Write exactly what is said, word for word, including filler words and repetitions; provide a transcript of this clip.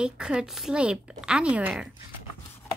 They could sleep anywhere.